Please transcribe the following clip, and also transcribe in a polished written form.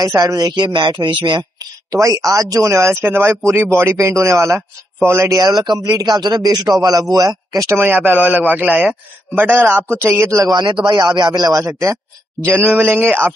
Side में देखिए matte finish में है। तो भाई आज जो होने वाला है इसके अंदर भाई पूरी बॉडी पेंट होने वाला है, fog light DRL वाला कंप्लीट काम जो है बेस टॉप वाला वो है। कस्टमर यहाँ पे अलॉय लगवा के लाए हैं, बट अगर आपको चाहिए तो लगवाने तो भाई आप यहाँ पे लगवा सकते हैं। जेन्युइन मिलेंगे।